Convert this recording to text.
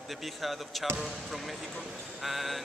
The big hat of Charro from Mexico, and